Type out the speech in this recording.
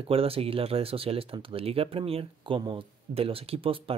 Recuerda seguir las redes sociales tanto de Liga Premier como de los equipos para